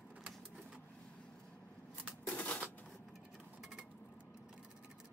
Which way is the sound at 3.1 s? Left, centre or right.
Centre.